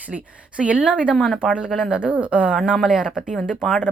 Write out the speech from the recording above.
So எல்லா விதமான பாடல்களும், அதாவது அண்ணாமலையாரை பற்றி வந்து பாடுற.